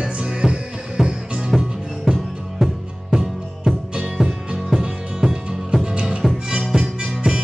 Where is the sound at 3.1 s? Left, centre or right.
Centre.